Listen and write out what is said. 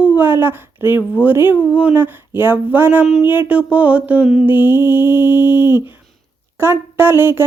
రివ్వు రివ్వున యవ్వనం ఎటు పోతుంది. కట్టలేక.